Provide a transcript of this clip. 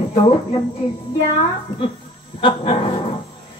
Tốt lắm chứ. Dạ.